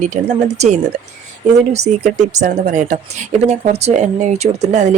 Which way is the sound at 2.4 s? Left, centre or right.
Right.